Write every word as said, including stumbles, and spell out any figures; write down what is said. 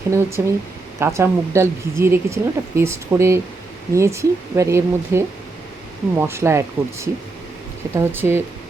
এখানে হচ্ছে আমি কাঁচা মুগ ডাল ভিজিয়ে রেখেছিলাম, একটা পেস্ট করে নিয়েছি। এবার এর মধ্যে মশলা অ্যাড করছি, সেটা হচ্ছে।